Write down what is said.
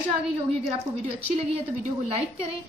आ गई होगी। अगर आपको वीडियो अच्छी लगी है तो वीडियो को लाइक करें।